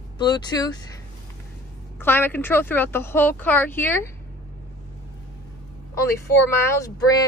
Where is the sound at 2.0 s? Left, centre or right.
Centre.